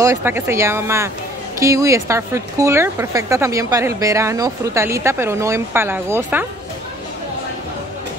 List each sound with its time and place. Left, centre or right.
0.0 s speech: centre